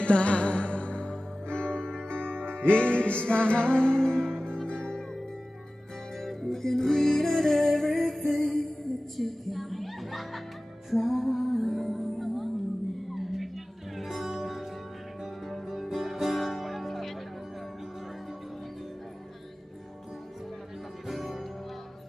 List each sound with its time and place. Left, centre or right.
0.0 s music: left
6.2 s music: centre
21.1 s music: centre